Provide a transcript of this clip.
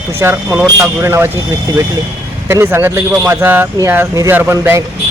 तुषार मनोहर ताकदुरे नावाची एक व्यक्ती भेटले. त्यांनी सांगितलं की बा मी आज निधी अर्बन बँक.